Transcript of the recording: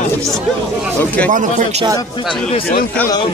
Okay. Want a quick shot. Hello.